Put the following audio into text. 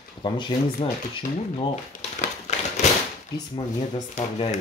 Потому что я не знаю почему, но письма не доставляют.